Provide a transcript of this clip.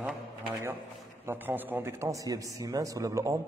ها هي la transconductance، هي بالسيمانس ولا بالاوم.